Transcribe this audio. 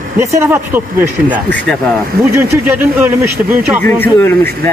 Neçə dəfə tutub 5 gündə? 3 dəfə. Bugünkü gedin ölmüşdü. Bugünkü ölmüşdü.